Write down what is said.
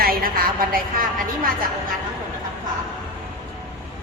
นะคะ บันไดข้าง อันนี้มาจากโรงงานทั้งหมดนะคะลูกค้า